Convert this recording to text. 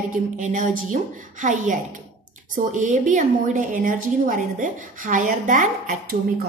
എനർജിയും ഹൈ ആയിരിക്കും. So ABMOയുടെ energy എന്ന് പറയുന്നത് higher than atomic.